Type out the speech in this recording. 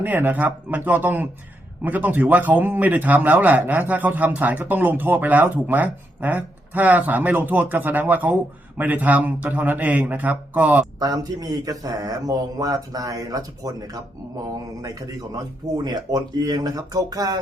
เนี่ยนะครับมันก็ต้องถือว่าเขาไม่ได้ทำแล้วแหละนะถ้าเขาทำศาลก็ต้องลงโทษไปแล้วถูกไหมนะถ้าศาลไม่ลงโทษก็แสดงว่าเขาไม่ได้ทำก็เท่านั้นเองนะครับ ก็ตามที่มีกระแสมองว่าทนายรัชพลเนี่ยครับมองในคดีของน้องชมพู่เนี่ยโอนเอียงนะครับเข้าข้าง